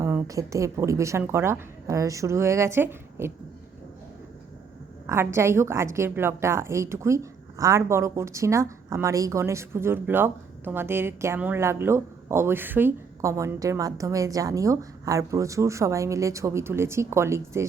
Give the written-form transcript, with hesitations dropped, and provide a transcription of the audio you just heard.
খেতে পরিবেশন করা শুরু হয়ে গেছে। আর যাই হোক, আজকের ব্লগটা এইটুকুই, আর বড় করছি না। আমার এই গণেশ পুজোর ব্লগ তোমাদের কেমন লাগলো অবশ্যই কমেন্টের মাধ্যমে জানিও। আর প্রচুর সবাই মিলে ছবি তুলেছি কলিগসদের।